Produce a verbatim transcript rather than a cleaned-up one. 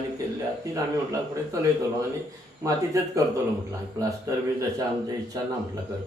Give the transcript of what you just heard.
केल्ली आहा तीच आमी म्हटल्यार फुडें चलयतलो आनी मातीचेच करतलो म्हटलां. प्लास्टर बी तशें आमची इच्छा ना म्हटल्यार करपाक.